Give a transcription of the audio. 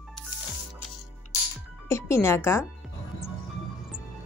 Espinaca.